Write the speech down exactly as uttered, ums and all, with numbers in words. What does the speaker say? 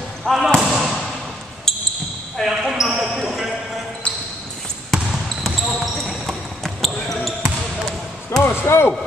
How long? Hey, I'm coming off that pick. Okay. Let's go, let's go.